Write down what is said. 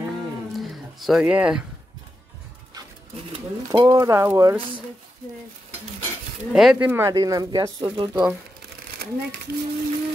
So yeah. 4 hours. Έτοιμη, Μαρίνα, πιάσω τούτο.